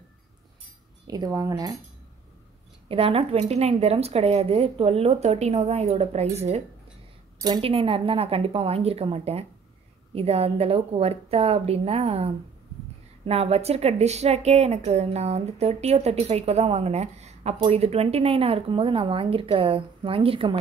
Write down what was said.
இது வாங்கினேன். இது ஆனால் 29 திரம்ஸ் கிடையாது, 12ஓ 13ஓ தான் இதோட ப்ரைஸு. 29ஆக இருந்தால் நான் கண்டிப்பாக வாங்கியிருக்க மாட்டேன். இது அந்தளவுக்கு ஒர்த்தா அப்படின்னா, நான் வச்சுருக்க டிஷ் ரேக்கே எனக்கு நான் வந்து 30ஓ 35க்கோ தான் வாங்கினேன். அப்போது இது 29ஆக இருக்கும்போது நான் வாங்கியிருக்க மாட்டேன்.